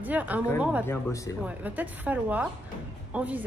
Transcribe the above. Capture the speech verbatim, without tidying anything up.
Dire, à un moment, on va bien bosser. Ouais, va peut-être falloir envisager.